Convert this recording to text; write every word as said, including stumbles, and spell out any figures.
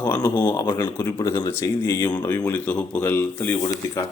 அன்ஹு அவர்கள் குறிப்பிடுகின்ற செய்தியையும் நபிமொழி தொகுப்புகள் தெளிவுபடுத்தி காட்டு.